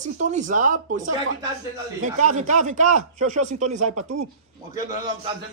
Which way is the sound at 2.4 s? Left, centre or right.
Right.